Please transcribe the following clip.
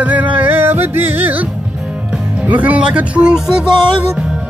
Than I ever did. Looking like a true survivor.